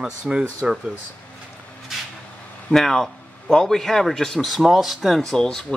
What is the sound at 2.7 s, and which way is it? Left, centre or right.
Speech, centre.